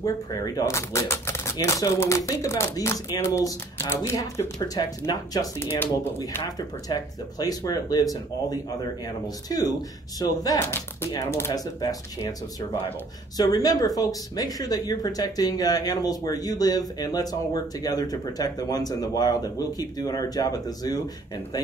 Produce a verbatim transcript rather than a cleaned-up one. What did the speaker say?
Where prairie dogs live. And so when we think about these animals, uh, we have to protect not just the animal, but we have to protect the place where it lives and all the other animals too, so that the animal has the best chance of survival. So remember, folks, make sure that you're protecting uh, animals where you live, and let's all work together to protect the ones in the wild, and we'll keep doing our job at the zoo. And thank